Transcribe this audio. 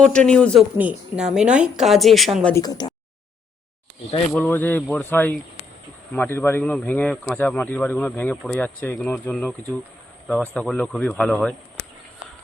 News অগ্নি, নামে নয় কাজে সাংবাদিকতা। এটাই বলবো যে এই বর্ষায় মাটির বাড়িগুলো ভেঙে, কাঁচা মাটির বাড়িগুলো ভেঙে পড়ে যাচ্ছে, এগুলোর জন্য কিছু ব্যবস্থা করলে খুবই ভালো হয়।